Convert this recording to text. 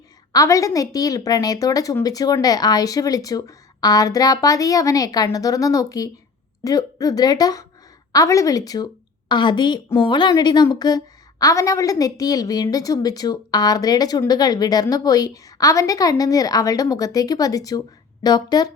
അവളുടെ നെറ്റിയിൽ പ്രണയത്തോടെ ചുംബിച്ചുകൊണ്ട് ആയിഷ വിളിച്ചു. ആർദ്ര പതിയെ അവനെ കണ്ണു തുറന്നു നോക്കി. രുദ്രേട്ടാ, അവൾ വിളിച്ചു. ആദി മോളാണടി നമുക്ക്. അവൻ അവളുടെ നെറ്റിയിൽ വീണ്ടും ചുംബിച്ചു. ആർദ്രയുടെ ചുണ്ടുകൾ വിടർന്നുപോയി. അവന്റെ കണ്ണുനീർ അവളുടെ മുഖത്തേക്ക് പതിച്ചു. ഡോക്ടർ.